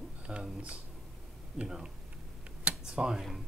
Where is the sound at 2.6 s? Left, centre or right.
Centre.